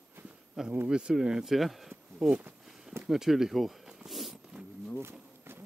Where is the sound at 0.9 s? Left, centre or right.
Centre.